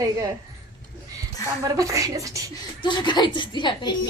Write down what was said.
सांबार भात खाण्यासाठी. तुला खायचं.